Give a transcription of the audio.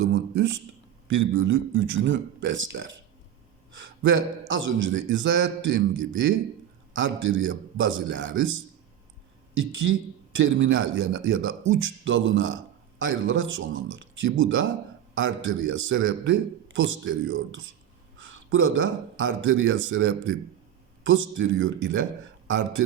Üst 1/3'ünü besler. Ve az önce de izah ettiğim gibi arteria basilaris iki terminal yani ya da uç dalına ayrılarak sonlanır. Ki bu da arteria cerebri posterior'dur. Burada arteria cerebri posterior ile arteria